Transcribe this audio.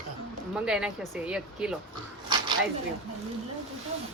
મંગાઈ નાખ્યો છે 1 kilo ice cream.